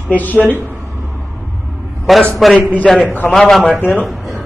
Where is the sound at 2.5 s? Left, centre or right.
Left.